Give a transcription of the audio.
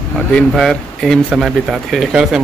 और दिन भर एम समय बिताथे। एकर से।